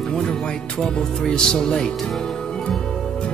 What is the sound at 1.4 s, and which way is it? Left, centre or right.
Speech, centre.